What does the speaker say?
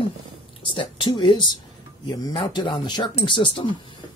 Step two is you mount it on the sharpening system.